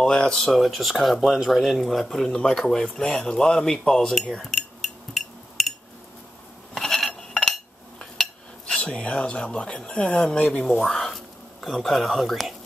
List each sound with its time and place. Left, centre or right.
0.0 s speech: centre
4.1 s cutlery: centre
6.7 s a sound: centre
7.2 s a sound: centre
8.0 s dishes: centre
9.8 s speech: left
10.9 s whispering: centre